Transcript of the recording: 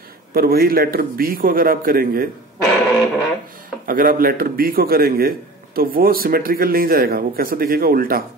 पर वही letter B को अगर आप करेंगे, अगर आप लेटर बी को करेंगे तो वो सिमेट्रिकल नहीं जाएगा, वो कैसा दिखेगा, उल्टा।